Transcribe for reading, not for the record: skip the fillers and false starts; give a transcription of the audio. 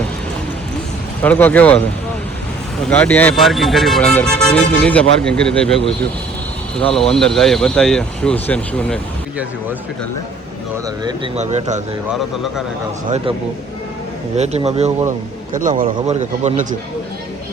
તડકો કેવો છે? તો ગાડી અહીં પાર્કિંગ કરવી પડે, અંદર બ્રિજની નીચે પાર્કિંગ કરી તો ભેગું છું. તો ચાલો અંદર જઈએ, બતાવીએ શું છે ને શું નહીં. ગયા છીએ હોસ્પિટલને, તો અત્યારે વેટિંગમાં બેઠા છે. વારો તો લખાને સાઈડ આપવું, વેટિંગમાં બેવું પડે ને. કેટલા વારો ખબર કે ખબર નથી.